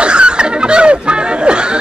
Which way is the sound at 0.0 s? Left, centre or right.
Right.